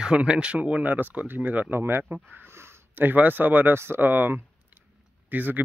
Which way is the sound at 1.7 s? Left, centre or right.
Right.